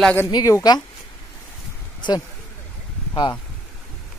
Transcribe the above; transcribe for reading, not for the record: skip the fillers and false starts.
लागन, मी घेऊ का? चल हा.